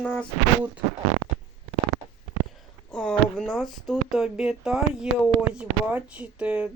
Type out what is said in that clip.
Нас тут? А в нас тут обітає, ось бачите.